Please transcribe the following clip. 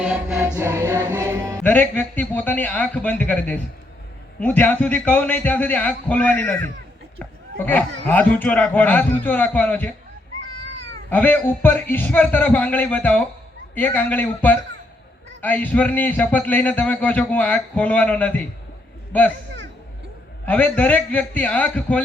દરેક વ્યક્તિ પોતાની આંખ બંધ કરી દેશે. હું જ્યાં સુધી કહું નહીં ત્યાં સુધી આંખ ખોલવાની નથી, ઓકે? હાથ ઊંચો રાખવાનો. હાથ ઊંચો રાખવાનો છે. હવે ઉપર ઈશ્વર તરફ આંગળી બતાવો, એક આંગળી ઉપર. આ ઈશ્વરની શપથ લઈને તમે કહો છો કે હું આંખ ખોલવાનો નથી. બસ, હવે દરેક વ્યક્તિ આંખ ખોલી.